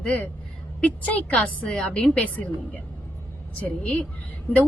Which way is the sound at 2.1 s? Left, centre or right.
Left.